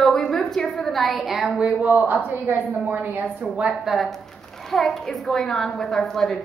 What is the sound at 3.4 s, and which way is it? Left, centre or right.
Speech, centre.